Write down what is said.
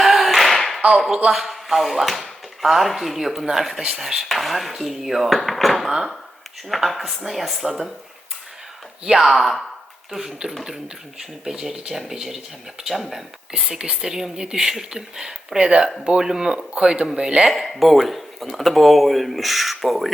Allah Allah. Ağır geliyor bunu arkadaşlar. Ağır geliyor. Ama şunu arkasına yasladım. Ya. Durun durun durun durun. Şunu becereceğim, becereceğim. Yapacağım ben. Size gösteriyorum diye düşürdüm. Buraya da bowl'umu koydum böyle. Bowl. Bunun adı bowl'muş. Bowl.